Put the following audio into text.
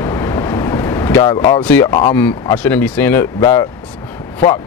Guys, obviously, I shouldn't be saying it. That fuck.